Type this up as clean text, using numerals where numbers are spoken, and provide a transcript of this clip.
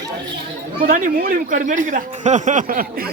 இப்போ தாண்டி மூலி முக்காடு மெரிக்கிறா.